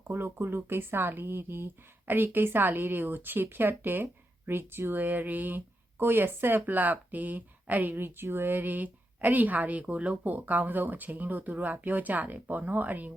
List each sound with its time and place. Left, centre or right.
0.1 s speech: right